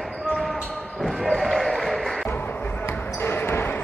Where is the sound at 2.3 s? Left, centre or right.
Left.